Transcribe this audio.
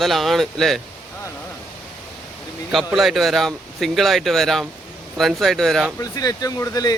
മുതലാണ് അല്ലേ? കപ്പിളായിട്ട് വരാം, സിംഗിളായിട്ട് വരാം, ഫ്രണ്ട്സായിട്ട് വരാം. കപ്പിൾസിന് ഏറ്റവും കൂടുതൽ.